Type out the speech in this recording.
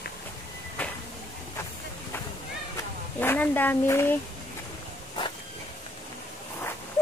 Ayan, ang dami.